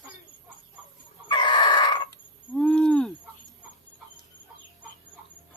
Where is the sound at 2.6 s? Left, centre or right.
Centre.